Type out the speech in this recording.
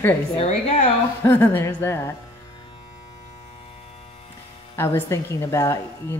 Crazy. There we go. There's that. I was thinking about, you